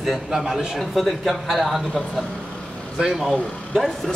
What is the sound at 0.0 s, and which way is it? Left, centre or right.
Speech, centre.